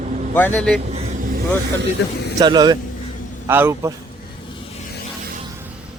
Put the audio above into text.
Finally close કરી દીધું. ચાલો હવે આ ઉપર.